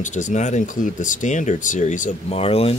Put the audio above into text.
Does not include the standard series of Marlin.